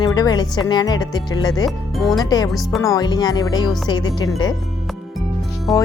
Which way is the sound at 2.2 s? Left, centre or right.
Centre.